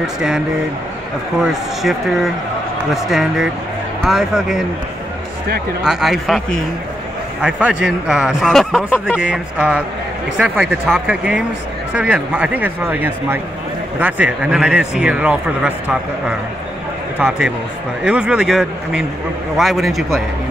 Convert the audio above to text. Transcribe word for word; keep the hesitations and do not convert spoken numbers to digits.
Standard, of course, Shifter was standard. I fucking Stacked it all. I, I freaking, I fudging uh, saw this most of the games, uh, except like the top cut games. Except again, I think I saw it against Mike, but that's it. And then I didn't see it at all for the rest of the top cut, uh, the top tables. But it was really good. I mean, why wouldn't you play it? You